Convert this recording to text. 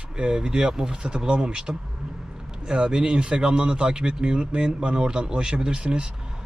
Video yapma fırsatı bulamamıştım. Beni Instagram'dan da takip etmeyi unutmayın. Bana oradan ulaşabilirsiniz.